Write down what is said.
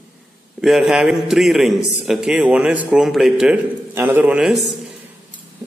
We are having three rings. Okay, one is chrome plated, another one is